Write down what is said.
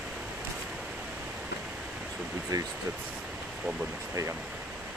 Все будет зависеть от свободных стоянок.